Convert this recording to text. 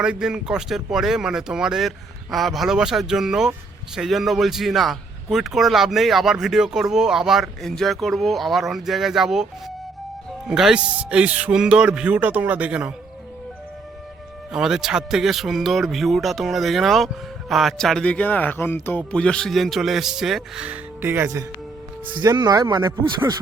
অনেকদিন কষ্টের পরে, মানে তোমাদের ভালোবাসার জন্য, সেই জন্য বলছি না কুইট করে লাভ নেই, আবার ভিডিও করব, আবার এনজয় করব, আবার অনেক জায়গায় যাব। গাইস, এই সুন্দর ভিউটা তোমরা দেখে নাও, আমাদের ছাদ থেকে সুন্দর ভিউটা তোমরা দেখে নাও। আর চারিদিকে না এখন তো পুজোর সিজন চলে এসছে, ঠিক আছে, সিজন নয় মানে পুজোর।